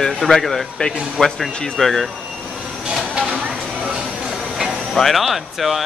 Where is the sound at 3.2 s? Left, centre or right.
Right.